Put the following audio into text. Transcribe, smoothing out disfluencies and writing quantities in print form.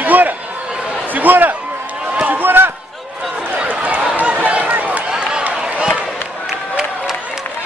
Segura! Segura! Segura!